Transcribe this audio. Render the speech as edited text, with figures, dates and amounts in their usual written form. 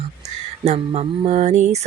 ನಮ್ಮಮ್ಮ ನೀ.